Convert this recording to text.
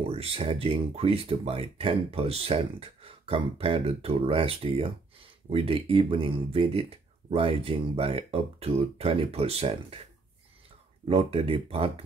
Has increased by 10% compared to last year, with the evening visit rising by up to 20%. Lotte Department.